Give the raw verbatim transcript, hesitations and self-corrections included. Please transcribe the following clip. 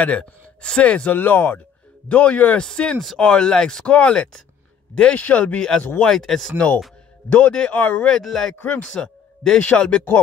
Says the Lord. Though your sins are like scarlet, they shall be as white as snow. Though they are red like crimson, they shall become.